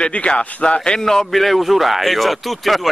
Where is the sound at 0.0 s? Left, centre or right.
Left.